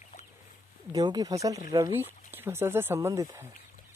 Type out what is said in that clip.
गेहूं की फसल रबी की फसल से संबंधित है।